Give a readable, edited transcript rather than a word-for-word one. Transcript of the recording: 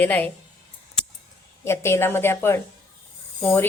आहे. या तेलामध्ये आपण मोहरी.